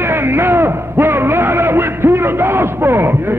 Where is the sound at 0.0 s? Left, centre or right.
Right.